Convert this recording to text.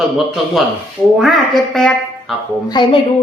ทั้งหมดทั้งมวล ปู่ 578 ครับผม ใครไม่ดู